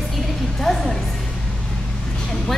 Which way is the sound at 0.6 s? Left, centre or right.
Centre.